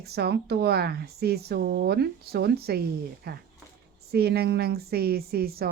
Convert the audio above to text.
2 ตัว 4004 ค่ะ 4114 42